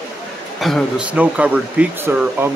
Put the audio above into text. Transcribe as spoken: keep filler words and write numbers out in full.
The snow-covered peaks are on